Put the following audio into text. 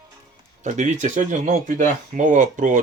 Так, дивіться, сьогодні знову піде мова про